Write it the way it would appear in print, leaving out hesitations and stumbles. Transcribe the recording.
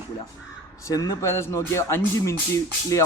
പക്ഷെ ഇന്നിപ്പോൾ ഏകദേശം നോക്കിയാൽ 5 മിനിറ്റിൽ.